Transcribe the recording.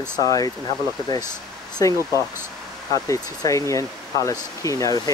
Inside and have a look at this single box at the Titanian Palace Kino here.